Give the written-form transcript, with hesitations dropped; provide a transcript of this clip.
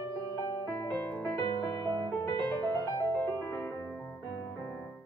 (no speech)